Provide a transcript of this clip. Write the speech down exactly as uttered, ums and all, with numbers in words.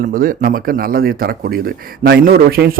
என்பது நமக்கு நல்லதை தரக்கூடியது. நான் இன்னொரு விஷயம்.